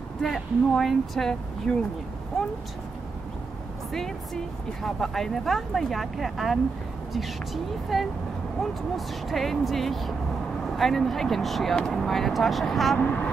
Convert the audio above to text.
Der 9. Juni. Und sehen Sie, ich habe eine warme Jacke an, die Stiefel und muss ständig einen Regenschirm in meiner Tasche haben.